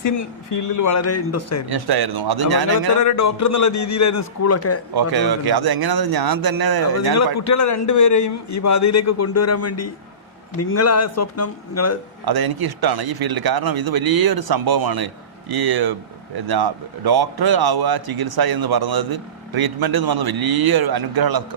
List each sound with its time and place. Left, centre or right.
0.0 s a man's voice: left
1.7 s a man's voice: right
3.0 s a man's voice: left
4.9 s a man's voice: right
7.3 s a man's voice: left
12.2 s a man's voice: right